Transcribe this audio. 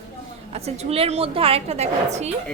আচ্ছা, ঝুলের মধ্যে আরেকটা দেখাচ্ছি।